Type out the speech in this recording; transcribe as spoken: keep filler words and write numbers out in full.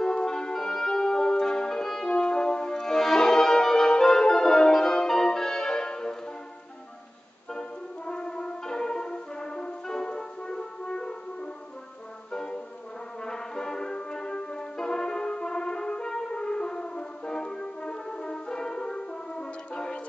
(no speech)